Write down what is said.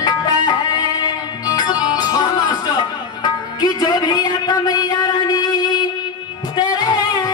है कि जो भी आता मैया रानी तेरे।